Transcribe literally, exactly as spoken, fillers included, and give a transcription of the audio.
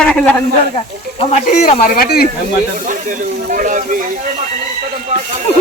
మట్టి తీరా మరి మట్టి.